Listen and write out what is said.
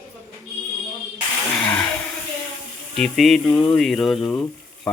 Tiffin ఈరోజు.